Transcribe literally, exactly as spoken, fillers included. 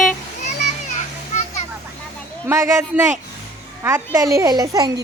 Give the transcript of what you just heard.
मगच नाही, आत्ता लिहायला सांगितलं.